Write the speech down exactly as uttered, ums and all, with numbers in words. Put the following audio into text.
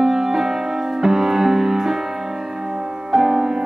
(no speech)